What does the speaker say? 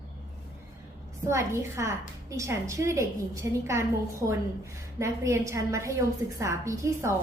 สวัสดีค่ะ ดิฉันชื่อเด็กหญิงชนิการมงคล นักเรียนชั้นมัธยมศึกษาปีที่